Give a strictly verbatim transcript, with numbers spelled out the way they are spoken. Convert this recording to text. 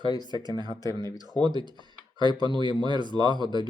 Хай всяке негативне відходить, хай панує мир, злагода.